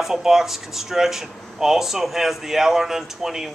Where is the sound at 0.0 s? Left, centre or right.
Centre.